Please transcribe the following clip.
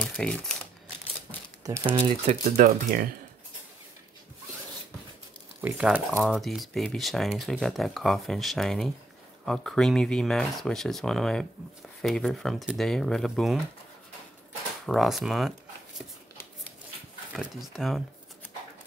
Fates. Definitely took the dub here. We got all these baby shinies. We got that Coffin shiny. Alcremie VMAX, which is one of my favorite from today. Rillaboom. Frosmoth. Put these down.